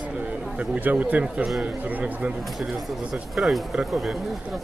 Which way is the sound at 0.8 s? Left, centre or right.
Right.